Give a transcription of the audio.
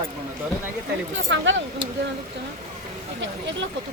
এগুলো কত?